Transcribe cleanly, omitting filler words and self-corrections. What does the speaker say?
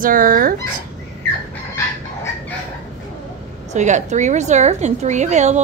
Reserved. So we got 3 reserved and 3 available.